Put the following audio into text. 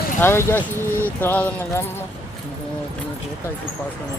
આવી ગયા છીએ તળાજાના ગામમાં અને તમે જોતા છે પાછળ.